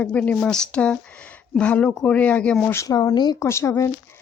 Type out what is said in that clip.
রাখবেন, এই মাছটা ভালো করে আগে মশলা অনেক কষাবেন।